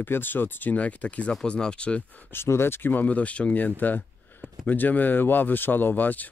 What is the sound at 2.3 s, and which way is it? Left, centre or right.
Speech, left.